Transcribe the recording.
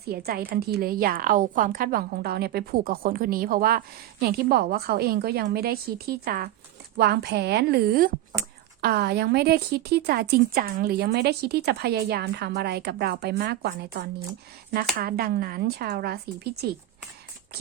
สียใจทันทีเลย อย่าเอาความคาดหวังของเราเนี่ยไปผูกกับคนคนนี้ เพราะว่าอย่างที่บอกว่าเขาเองก็ยังไม่ได้คิดที่จะวางแผนหรือ ยังไม่ได้คิดที่จะจริงจัง หรือยังไม่ได้คิดที่จะพยายามทำอะไรกับเราไปมากกว่าในตอนนี้นะคะ ดังนั้นชาวราศีพิจิก